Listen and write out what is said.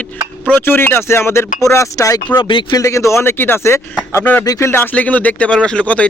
প্রচুর ইট আছে আমাদের পুরো স্ট্রাইক, পুরো ব্রিক ফিল্ডে কিন্তু অনেক ইট আছে। আপনারা ব্রিক ফিল্ডে আসলে কিন্তু দেখতে পারবেন আসলে কত ইট।